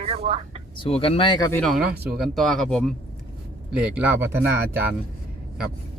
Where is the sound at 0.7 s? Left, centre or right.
Left.